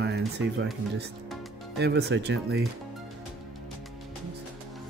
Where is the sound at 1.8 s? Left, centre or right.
Right.